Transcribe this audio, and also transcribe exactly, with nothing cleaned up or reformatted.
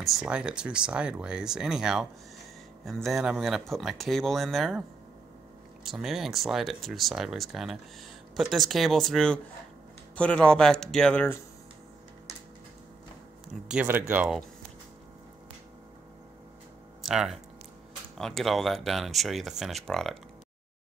Slide it through sideways anyhow. And then I'm gonna put my cable in there. So maybe I can slide it through sideways kinda. Put this cable through, put it all back together, and give it a go. All right, I'll get all that done and show you the finished product.